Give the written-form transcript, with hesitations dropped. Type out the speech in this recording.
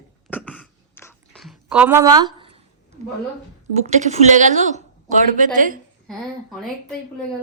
কমা মা, বলো। বুকটা কি ফুলে গেল গর্বেতে? হ্যাঁ, অনেকটাই ফুলে গেল।